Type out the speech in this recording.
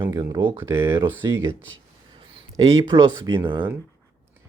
평균으로 그대로 쓰이겠지. A 플러스 B는